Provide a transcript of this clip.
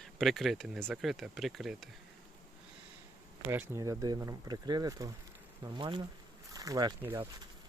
Прикрити, не закрити, а прикрити. Верхні ряди прикрили, то нормально. Верхній ряд.